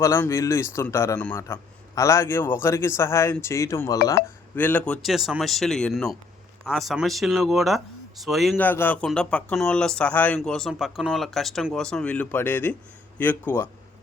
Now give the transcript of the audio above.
ఫలం వీళ్ళు ఇస్తుంటారన్నమాట. అలాగే ఒకరికి సహాయం చేయటం వల్ల వీళ్ళకు వచ్చే సమస్యలు ఎన్నో. ఆ సమస్యలను కూడా స్వయంగా కాకుండా పక్కన వాళ్ళ సహాయం కోసం, పక్కన వాళ్ళ కష్టం కోసం వీళ్ళు పడేది ఎక్కువ.